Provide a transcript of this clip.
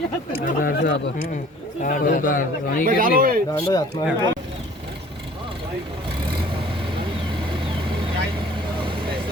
ધાર છે આ તો. બહુ ધાર. ઘણી કેટલી? દાંડો હાથમાં.